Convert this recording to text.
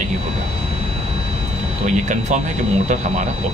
नहीं होगा। तो ये कंफर्म है कि मोटर हमारा।